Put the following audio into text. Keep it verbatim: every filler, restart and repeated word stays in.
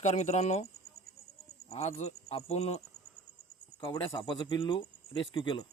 नमस्कार मित्रांनो, आज आपण कवड्या सापाचं पिल्लू रेस्क्यू केलं.